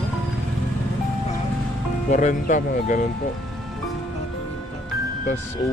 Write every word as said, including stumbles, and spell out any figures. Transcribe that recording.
forty, mga ganun po. Tapos.